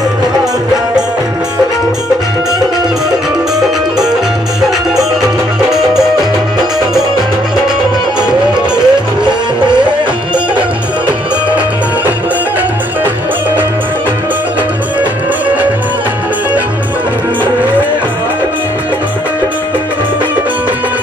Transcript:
(no speech)